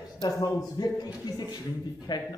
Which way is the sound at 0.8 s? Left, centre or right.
Left.